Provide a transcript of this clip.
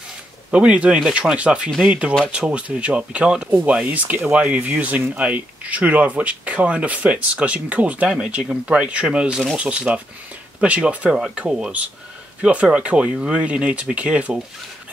But when you're doing electronic stuff, you need the right tools to do the job. You can't always get away with using a screwdriver which kind of fits, because you can cause damage, you can break trimmers and all sorts of stuff, especially if you've got ferrite cores. If you've got a ferrite core, you really need to be careful.